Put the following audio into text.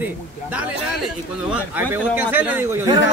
Dale, dale. Y cuando va, ahí veo qué hacer, le digo yo.